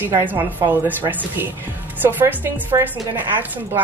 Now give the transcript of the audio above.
You guys want to follow this recipe. So first things first, I'm gonna add some black.